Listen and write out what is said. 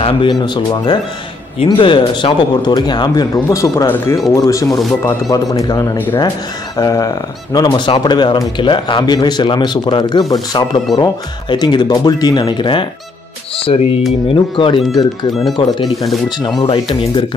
ஆம்பியன்னு சொல்லுவாங்க. இந்த ஷாப்பை பொறுத்த வரைக்கும் ஆம்பியன் ரொம்ப சூப்பராக இருக்குது. ஒவ்வொரு விஷயமும் ரொம்ப பார்த்து பார்த்து பண்ணியிருக்காங்கன்னு நினைக்கிறேன். இன்னும் நம்ம சாப்பிடவே ஆரம்பிக்கல. ஆம்பியன் வைஸ் எல்லாமே சூப்பராக இருக்குது. பட் சாப்பிட போகிறோம். I think இது பபுள் டீன்னு நினைக்கிறேன். சரி, மெனு கார்டு எங்கே இருக்குது? மெனு கார்டை தேடி கண்டுபிடிச்சி நம்மளோட ஐட்டம் எங்கே இருக்குன்னு.